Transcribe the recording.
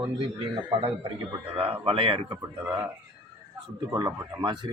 வந்து இப்படி எங்கள் படகு பறிக்கப்பட்டதா, வலை அறுக்கப்பட்டதா, சுட்டு கொல்லப்பட்டோமா, சிறை.